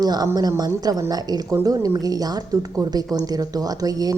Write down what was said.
ಅಮ್ಮನ ಮಂತ್ರವನ್ನು ಹೇಳ್ಕೊಂಡು ನಿಮಗೆ ಯಾರು ದುಡ್ಡು ಕೊಡಬೇಕು ಅಂತಿರುತ್ತೋ ಅಥವಾ ಏನು.